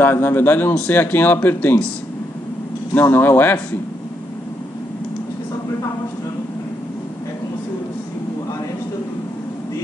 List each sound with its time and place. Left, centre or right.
0.0 s speech: left
2.9 s speech: left